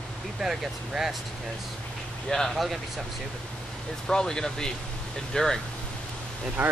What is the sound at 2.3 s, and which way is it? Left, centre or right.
Speech, centre.